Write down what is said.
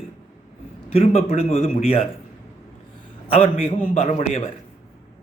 திரும்ப பிடுங்குவது முடியாது. அவர் மிகவும் பலமுடையவர்.